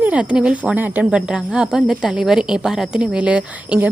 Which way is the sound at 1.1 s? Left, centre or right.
Centre.